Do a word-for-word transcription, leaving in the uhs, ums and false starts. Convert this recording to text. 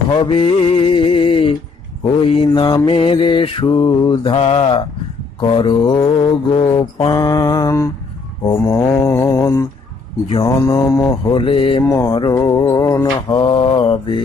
হবে, ওই নামের সুধা করো গোপান। ও মন, জনম হলে মরণ হবে।